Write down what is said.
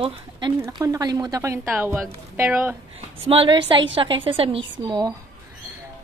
Ano, ako nakalimutan ko yung tawag. Pero, smaller size siya kaysa sa mismo.